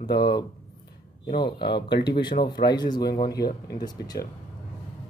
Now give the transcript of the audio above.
The cultivation of rice is going on here in this picture.